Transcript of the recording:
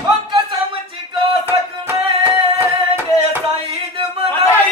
او قسم چکا سکنے جے اساں عید منائی۔